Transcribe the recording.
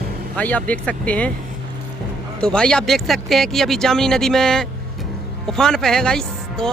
भाई आप देख सकते हैं, तो भाई आप देख सकते हैं कि अभी जामनी नदी में उफान पे है गाइस। तो।